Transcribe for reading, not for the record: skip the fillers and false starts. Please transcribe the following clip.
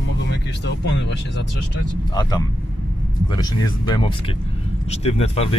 Mogą jakieś te opony właśnie zatrzeszczeć. A tam zawieszenie jest BMW-owskie. Sztywne, twarde.